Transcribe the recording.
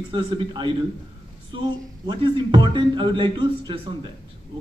Makes us a bit idle. So what is important, I would like to stress on that.